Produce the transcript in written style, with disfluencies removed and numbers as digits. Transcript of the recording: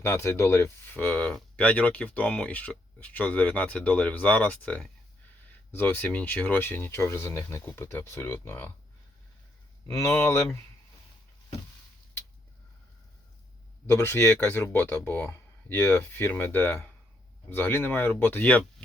19 доларів 5 років тому, і що за 19 доларів зараз, це зовсім інші гроші, нічого вже за них не купити абсолютно. Ну, але добре, що є якась робота, бо є фірми, де взагалі немає роботи. Є.